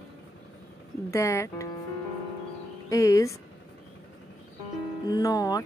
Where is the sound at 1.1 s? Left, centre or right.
Centre.